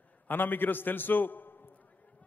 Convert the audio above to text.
అన్న మీకు ఈరోజు తెలుసు.